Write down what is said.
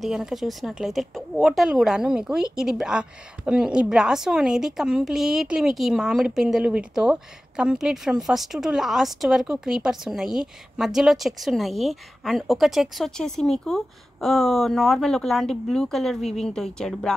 ఇది కనుక చూసినట్లయితే టోటల్ కూడాను మీకు ఇది ఈ బ్రాసో అనేది కంప్లీట్లీ మీకు ఈ మామిడి పిందెలు వీటితో complete from first to last వరకు క్రీపర్స్ ఉన్నాయి, మధ్యలో చెక్స్ ఉన్నాయి. అండ్ ఒక చెక్స్ వచ్చేసి మీకు నార్మల్ ఒకలాంటి బ్లూ కలర్ వీవింగ్తో ఇచ్చాడు.